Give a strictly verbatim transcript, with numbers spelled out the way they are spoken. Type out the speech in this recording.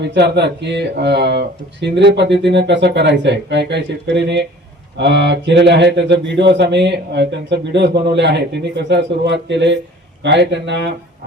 विचारतात की अ, सेंद्रिय पद्धतीने कसं करायचं आहे. काही काही शेतकऱ्यांनी अ, केलेले आहे, त्याचा व्हिडिओज आम्ही अ, त्यांचा व्हिडिओज बनवले आहे. त्यांनी कसं सुरुवात केले, काय त्यांना.